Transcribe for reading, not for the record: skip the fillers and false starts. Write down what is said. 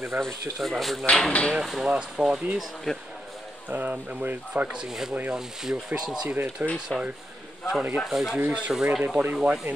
They've averaged just over 180 now for the last 5 years. Yep. And we're focusing heavily on ewe efficiency there too, so trying to get those ewes to rear their body weight in.